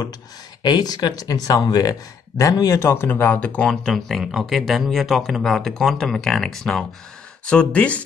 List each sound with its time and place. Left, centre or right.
0.6 s speech: left
2.8 s speech: left; by 8.0 s centre